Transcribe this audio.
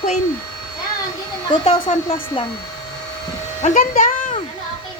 Queen. Kaya, hindi na lang. 2,000 plus lang. Ang ganda! Ano, okay.